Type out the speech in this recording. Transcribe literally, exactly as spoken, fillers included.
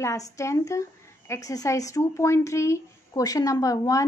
Class tenth, exercise two point three, question number one.